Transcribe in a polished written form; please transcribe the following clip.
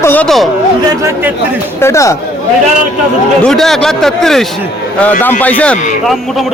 কত এটা? দুইটা 1,33,000। দাম পাইছেন? দাম মোটামুটি।